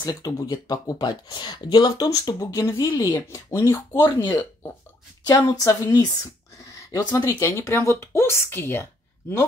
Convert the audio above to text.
Если кто будет покупать. Дело в том, что бугенвиллии, у них корни тянутся вниз. И вот смотрите, они прям вот узкие, но